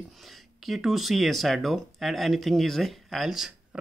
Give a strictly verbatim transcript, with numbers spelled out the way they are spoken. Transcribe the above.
Key to see a shadow and anything is a else.